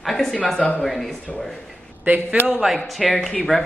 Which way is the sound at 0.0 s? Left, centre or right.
Centre.